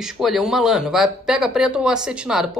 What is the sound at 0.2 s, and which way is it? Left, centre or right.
Speech, centre.